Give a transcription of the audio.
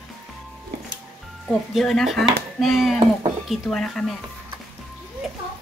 กบเยอะนะคะ แม่หมกกี่ตัวนะคะแม่?